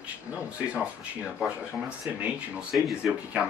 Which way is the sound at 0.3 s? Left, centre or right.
Centre.